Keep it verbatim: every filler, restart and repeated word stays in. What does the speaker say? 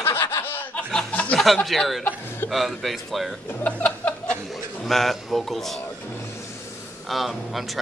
I'm Jared, uh, the bass player. Matt, vocals. Um, I'm Travis.